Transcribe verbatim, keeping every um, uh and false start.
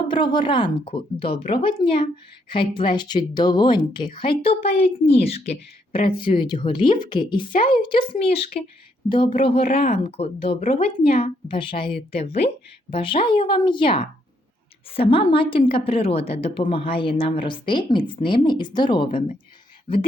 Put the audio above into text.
Доброго ранку, доброго дня! Хай плещуть долоньки, хай тупають ніжки, працюють голівки і сяють усмішки. Доброго ранку, доброго дня! Бажаєте ви, бажаю вам я. Сама матінка природа допомагає нам рости міцними і здоровими. В